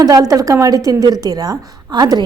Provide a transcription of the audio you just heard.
ದಾಲ್ ತಡ್ಕ ಮಾಡಿ ತಿಂದಿರ್ತೀರಾ, ಆದರೆ.